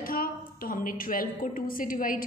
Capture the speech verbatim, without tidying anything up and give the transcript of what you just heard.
था तो हमने ट्वेल्व को टू से डिवाइड।